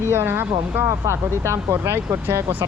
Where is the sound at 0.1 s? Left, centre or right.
Right.